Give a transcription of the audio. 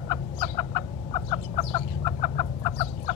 (no speech)